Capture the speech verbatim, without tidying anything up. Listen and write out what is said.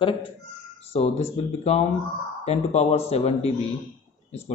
Correct? So this will become ten to power seven dB.